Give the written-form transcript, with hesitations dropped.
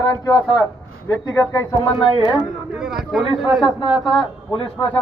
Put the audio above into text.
किंवा व्यक्तिगत काही संबंध नाही आहे. पोलीस प्रशासनाचा.